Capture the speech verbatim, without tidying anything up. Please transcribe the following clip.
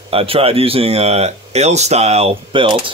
I tried using a L-style belt.